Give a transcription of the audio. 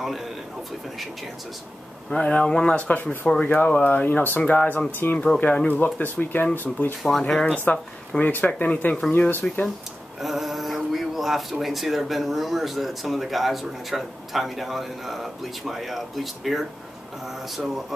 And hopefully finishing chances. All right, now one last question before we go. You know, some guys on the team broke out a new look this weekend, some bleached blonde hair and stuff. Can we expect anything from you this weekend? We will have to wait and see. There have been rumors that some of the guys were going to try to tie me down and bleach the beard. So.